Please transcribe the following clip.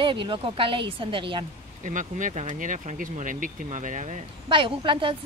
Bilboko kale izendegian. Emakumea eta gainera frankismoaren biktima bera be. Bai, guk planteatzen.